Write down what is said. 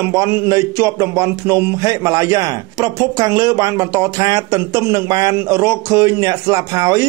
តំបន់នៅជាប់តំបន់ភ្នំហិមាឡាយ៉ា។ ប្រភពខាងលើបានបន្តថា ទន្ទឹមនឹងបានរកឃើញអ្នកស្លាប់ហើយ។